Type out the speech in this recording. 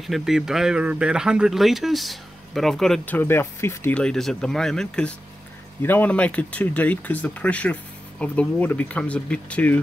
It'd be over about 100 litres, but I've got it to about 50 litres at the moment because you don't want to make it too deep because the pressure of the water becomes a bit too